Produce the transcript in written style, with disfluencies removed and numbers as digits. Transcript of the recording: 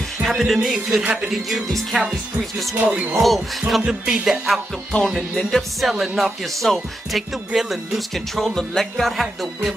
Happen to me, it could happen to you. These Cali streets could swallow you whole. Come to be the Al Capone and end up selling off your soul. Take the wheel and lose control and let God have the will.